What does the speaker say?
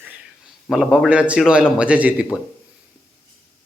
मला बाबड्याला चिडवायला मजाच येते पण.